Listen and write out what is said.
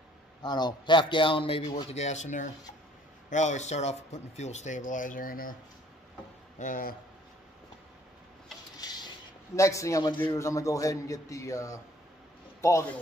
I don't know, half gallon maybe worth of gas in there. I always start off with putting the fuel stabilizer in there. Next thing I'm going to do is I'm going to go ahead and get the fogging.